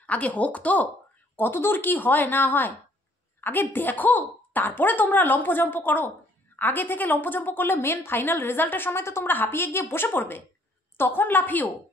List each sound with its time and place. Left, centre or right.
0.0 s speech: left
1.3 s a woman's voice: left